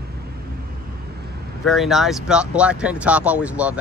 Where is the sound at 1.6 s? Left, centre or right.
Centre.